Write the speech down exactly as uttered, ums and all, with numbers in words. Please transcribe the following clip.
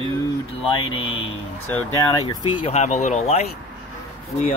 Mood lighting. So down at your feet, you'll have a little light. We